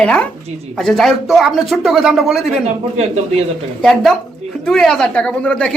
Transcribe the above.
না? জি। আচ্ছা, যাই হোক, তো আপনি ছোট্ট করে দামটা বলে দিবেন। দাম পড়বে একদম 2000 টাকা। একদম 2000 টাকা। বন্ধুরা দেখেন।